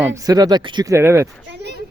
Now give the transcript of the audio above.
Tamam, sırada küçükler, evet.